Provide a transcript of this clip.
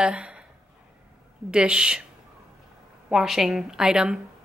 Dish washing item.